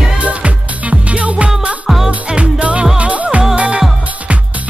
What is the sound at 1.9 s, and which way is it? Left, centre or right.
Music, centre.